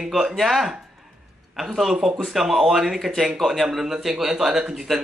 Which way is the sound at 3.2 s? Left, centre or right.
Centre.